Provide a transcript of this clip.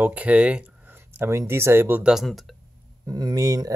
Okay, I mean, disable doesn't mean